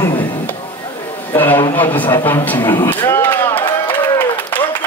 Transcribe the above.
That I will not disappoint you.